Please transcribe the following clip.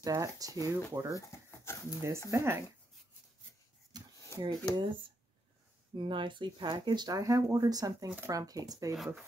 That to order this bag. Here it is, nicely packaged. I have ordered something from Kate Spade before.